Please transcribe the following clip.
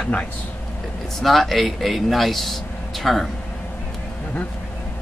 Nice. It's not a nice term. Mm-hmm.